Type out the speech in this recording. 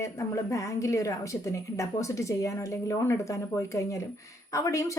നമ്മൾ ബാങ്കിലെ ഒരു ആവശ്യത്തിന് ഡെപ്പോസിറ്റ് ചെയ്യാനോ അല്ലെങ്കിൽ ലോൺ എടുക്കാനോ പോയി കഴിഞ്ഞാലും അവിടെയും.